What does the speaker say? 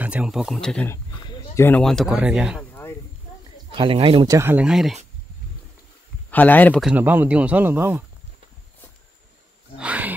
Cansé un poco, muchachos. Yo ya no aguanto correr ya. Jalen aire, muchachos, jalen aire. Jalen aire porque nos vamos de un solo, nos vamos. Ay.